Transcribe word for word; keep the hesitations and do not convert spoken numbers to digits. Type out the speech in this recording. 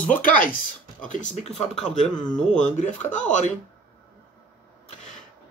Vocais, ok? Se bem que o Fábio Caldeira no Angra ia ficar da hora, hein?